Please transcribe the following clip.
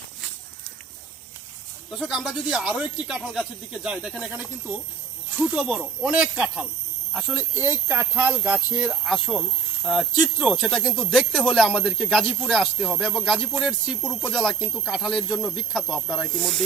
দর্শক, আমরা যদি আরো একটি কাঁঠাল গাছের দিকে যাই, দেখেন এখানে কিন্তু ছোট বড় অনেক কাঁঠাল। আসলে এই কাঁঠাল গাছের আসল চিত্র সেটা কিন্তু দেখতে হলে আমাদেরকে গাজীপুরে আসতে হবে এবং গাজীপুরের শ্রীপুর উপজেলা কিন্তু কাঁঠালের জন্য বিখ্যাত। আপনারা ইতিমধ্যে।